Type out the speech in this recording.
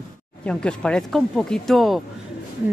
Y aunque os parezca un poquito